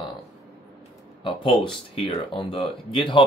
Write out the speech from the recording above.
post here on the GitHub.